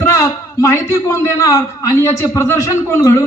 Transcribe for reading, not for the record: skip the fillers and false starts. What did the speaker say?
माहिती कोण देणार आणि याचे प्रदर्शन कोण घडवून?